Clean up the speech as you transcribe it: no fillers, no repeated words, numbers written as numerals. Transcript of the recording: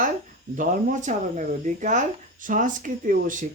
ধর্মচারণের অধিকার, সংস্কৃতি ও।